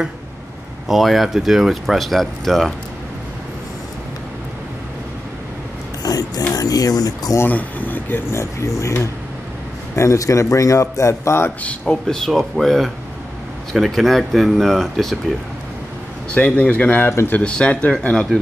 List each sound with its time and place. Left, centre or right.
0.8 s speech: centre
6.0 s mechanisms: left
6.5 s speech: left
7.4 s speech: left
8.3 s speech: left
9.9 s speech: left
11.8 s speech: centre
16.3 s speech: centre